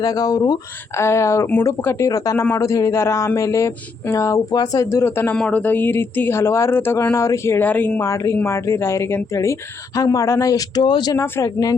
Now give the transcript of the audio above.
ಅವರು ಮುಡುಪು ಕಟ್ಟಿ ವ್ರತನ ಮಾಡೋದು ಹೇಳಿದಾರೆ. ಆಮೇಲೆ ಉಪವಾಸ ಇದ್ದು ವ್ರತನ ಮಾಡೋದು, ಈ ರೀತಿ ಹಲವಾರು ವ್ರತಗಳನ್ನ ಅವ್ರಿಗೆ ಹೇಳ್ಯಾರ, ಹಿಂಗೆ ಮಾಡಿರಿ ಹಿಂಗೆ ಮಾಡಿರಿ ರಾಯರಿಗೆ ಅಂಥೇಳಿ. ಹಂಗೆ ಮಾಡೋಣ ಎಷ್ಟೋ ಜನ ಪ್ರೆಗ್ನೆಂಟ್.